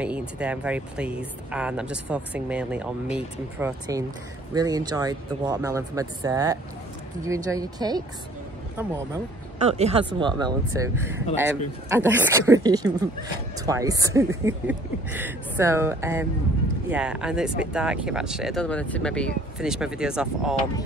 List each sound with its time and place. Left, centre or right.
0.0 s a woman's voice: centre
9.6 s a woman's voice: right; by 20.5 s centre